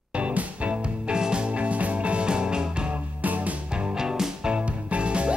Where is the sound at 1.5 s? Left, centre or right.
Right.